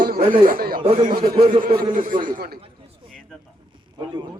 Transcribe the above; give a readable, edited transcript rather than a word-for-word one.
రండి అయ్యా. టోకెన్ తీసుకో, పేరు చెప్తే టోకెన్ తీసుకోండి.